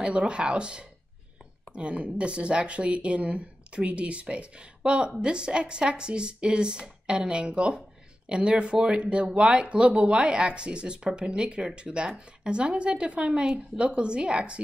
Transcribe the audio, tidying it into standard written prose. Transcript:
My little house, and this is actually in 3D space. Well, this x-axis is at an angle, and therefore the global y-axis is perpendicular to that. As long as I define my local z-axis,